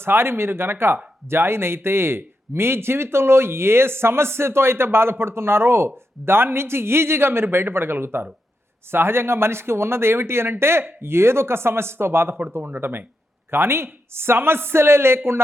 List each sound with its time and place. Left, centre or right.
0.0 s speech: right